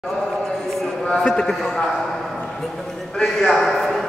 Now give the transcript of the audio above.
Aspetta che Preghiamo.